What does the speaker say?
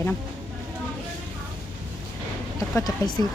นำแล้วก็จะไปซื้อ